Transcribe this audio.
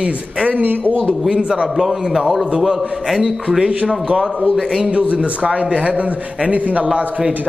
All the winds that are blowing in the whole of the world, any creation of God, all the angels in the sky, in the heavens, anything Allah has created.